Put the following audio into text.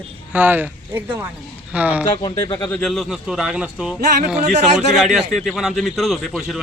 हा. एकदम आनंद. हा. आमचा कोणत्याही प्रकारचा जल्लोष नसतो, राग नसतो. नाही, आम्ही कोणाचा राग जी समोरची गाडी धरत नाही. असते ते पण आमचे मित्रच होते. पोशीर.